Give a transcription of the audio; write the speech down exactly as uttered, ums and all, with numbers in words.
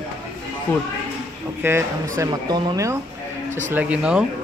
Food. Okay, I'm gonna say McDonald's now. Just let you know.